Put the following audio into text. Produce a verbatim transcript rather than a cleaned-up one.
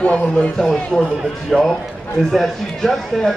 I want to tell her story a little bit to y'all, is that she just had.